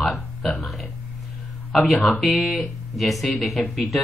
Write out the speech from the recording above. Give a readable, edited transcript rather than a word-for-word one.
करना है। अब यहाँ पे जैसे देखें, पीटर।